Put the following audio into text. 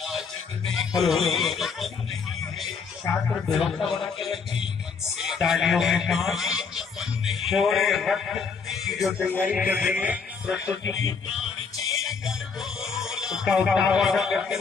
Hello, छात्र व्यवस्था बना के रखें। तालियों के साथ शौर्य रथ की जो तैयारी चल रही है प्रस्तुति की, उसका उत्साहवर्धन करते।